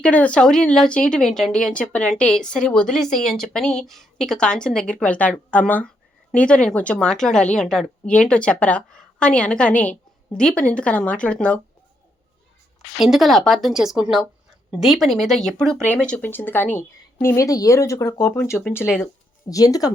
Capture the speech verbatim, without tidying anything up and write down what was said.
ఇక్కడ శౌర్యం ఇలా చేయటం ఏంటండి అని చెప్పని అంటే, సరే వదిలేసేయి అని చెప్పని ఇక కాంచన్ దగ్గరికి వెళ్తాడు. అమ్మా నీతో నేను కొంచెం మాట్లాడాలి అంటాడు. ఏంటో చెప్పరా అని అనగానే, దీపని ఎందుకు అలా మాట్లాడుతున్నావు, ఎందుకలా అపార్థం చేసుకుంటున్నావు? దీప నీ మీద ఎప్పుడూ ప్రేమే చూపించింది కానీ నీ మీద ఏ రోజు కూడా కోపం చూపించలేదు. ఎందుకమ్మా?